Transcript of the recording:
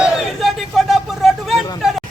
Mirdoddi Kondapur road వెంటనే.